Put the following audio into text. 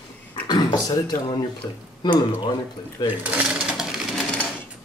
Set it down on your plate. No, no, no, on your plate. There you go.